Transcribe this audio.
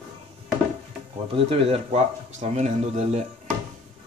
Come potete vedere qua stanno venendo delle